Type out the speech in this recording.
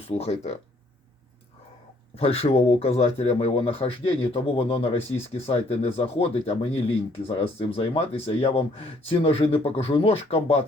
Слухайте, фальшивого указателя моего нахождения, тому воно на російські сайти не заходить, а мені ліньки зараз цим займатися. Я вам ці ножи не покажу. Нож комбат.